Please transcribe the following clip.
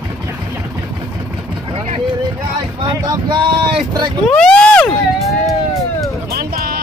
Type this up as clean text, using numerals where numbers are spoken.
Mandiri guys, mantap guys, trek. Mantap.